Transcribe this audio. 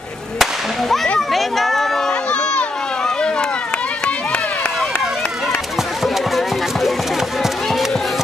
¡Venga!